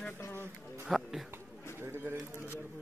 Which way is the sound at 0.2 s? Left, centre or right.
Left.